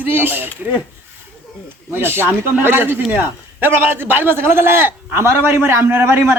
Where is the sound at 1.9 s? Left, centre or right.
Right.